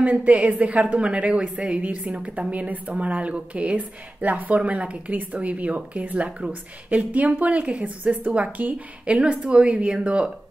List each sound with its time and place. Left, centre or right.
0.0 s a woman's voice: centre